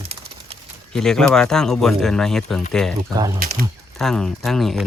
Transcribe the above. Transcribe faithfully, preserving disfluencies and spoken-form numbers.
พี่เล็กแล้วว่าทางอุบลเอิ้นว่าเห็ดเผิงแต่ ลูกการ ทางทางนี้เอิ้น